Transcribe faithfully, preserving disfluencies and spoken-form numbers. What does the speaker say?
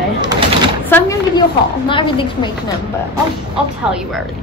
So I'm gonna give you a haul. Not everything's from H and M, but I'll, I'll tell you where everything.